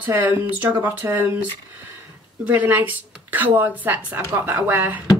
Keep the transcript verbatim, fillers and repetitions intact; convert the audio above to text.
Bottoms, jogger bottoms, really nice co-ord sets that I've got that I wear.